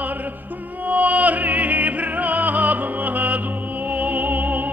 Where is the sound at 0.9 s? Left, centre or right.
Right.